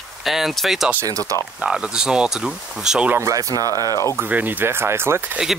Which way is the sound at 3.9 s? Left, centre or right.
Left.